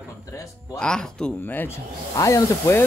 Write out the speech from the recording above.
Con 3, 4. Ah, tu mecha. Ah, ya no se puede.